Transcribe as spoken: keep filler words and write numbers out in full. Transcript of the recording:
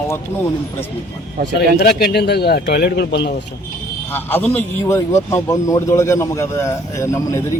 ಅವತ್ತು ನಿಮ್ಮ press meet ಮಾಡಿ. ಸರ್, ಇಂದಿರಾ ಕ್ಯಾಂಟೀನ್ದಾಗ ಟಾಯ್ಲೆಟ್ಗಳು ಬಂದವ ಸರ್. ಅದನ್ನು ಇವ ಇವತ್ತು ನಾವು ಬಂದು ನೋಡಿದೊಳಗೆ ನಮಗೆ ಅದು ನಮ್ಮ ಎದುರಿಗೆ.